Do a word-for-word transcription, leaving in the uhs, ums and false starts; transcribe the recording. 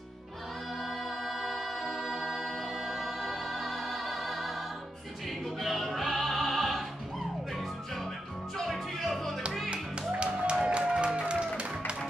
Ah, the Jingle Bell Rock. Ladies and gentlemen, Charlie T. Elf on the keys.